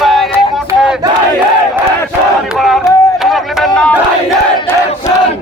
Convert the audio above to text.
এই মুহূর্তে করার সুযোগ নেবেন না।